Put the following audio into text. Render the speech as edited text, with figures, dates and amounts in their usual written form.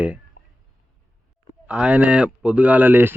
ఆయనే పొద్దుగాల లేచి.